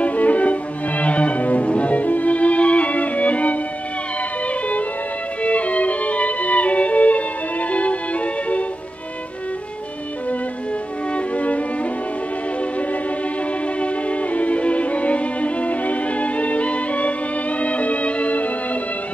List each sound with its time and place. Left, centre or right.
0.0 s music: left
5.4 s music: left
11.1 s music: left
13.7 s music: left